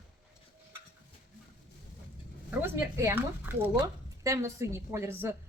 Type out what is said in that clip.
Розмір М, поло, темно-синій колір з